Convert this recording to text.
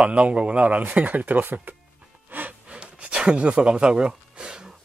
안 나온 거구나 라는 생각이 들었습니다. 시청해주셔서 감사하고요.